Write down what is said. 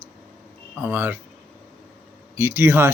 আমার ইতিহাস।